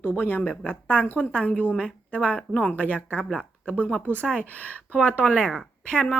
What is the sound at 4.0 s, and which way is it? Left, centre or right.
Speech, right.